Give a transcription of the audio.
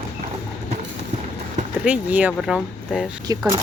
3 євро теж. Такі.